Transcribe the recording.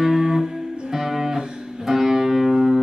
(no speech)